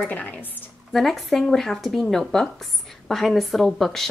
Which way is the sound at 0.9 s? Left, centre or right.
Centre.